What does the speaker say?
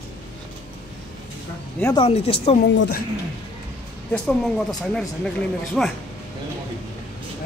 यहाँ त अनि त्यस्तो महँगो त छैन रहेछ होइन ग्लेमेरिसमा।